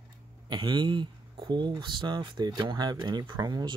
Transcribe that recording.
any cool stuff. They don't have any promos.